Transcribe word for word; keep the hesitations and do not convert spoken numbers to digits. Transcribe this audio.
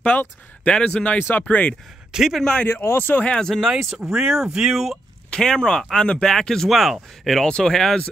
Belt. That is a nice upgrade. Keep in mind, it also has a nice rear view camera on the back as well. It also has